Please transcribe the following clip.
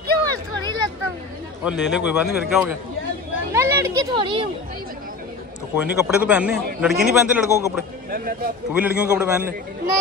क्यों थोड़ी लेता हूँ। और ले ले, कोई बात नहीं, फिर क्या हो गया? मैं लड़की थोड़ी हूँ। तो कोई नहीं, कपड़े तो पहनने हैं। लड़की नहीं पहनते लड़कों के कपड़े? तू भी लड़कियों के कपड़े पहन ले।